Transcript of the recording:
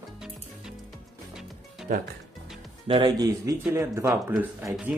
Так, дорогие зрители, 2 плюс 1.